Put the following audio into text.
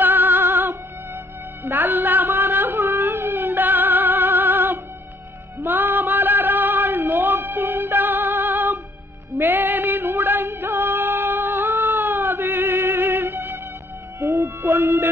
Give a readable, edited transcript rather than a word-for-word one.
நல்ல மனமுண்டாம் மாமலராள் நோக்குண்டாம் மேனி நுடங்காது பூக்கொண்டு.